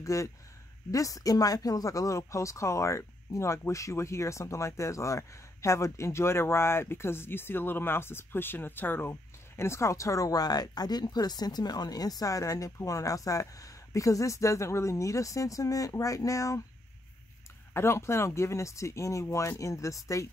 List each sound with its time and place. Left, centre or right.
0.0 s speech: left
17.7 s speech: left